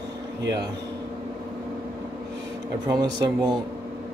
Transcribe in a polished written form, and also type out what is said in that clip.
Yeah. I promise I won't.